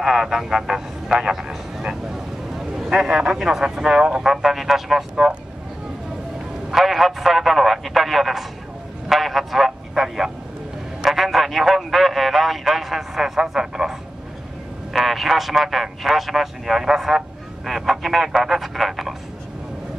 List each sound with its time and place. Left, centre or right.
0.0 s speech: centre
5.1 s speech: centre
6.7 s a sound: centre
9.1 s vehicle: centre
11.1 s a sound: centre
17.6 s telephone: centre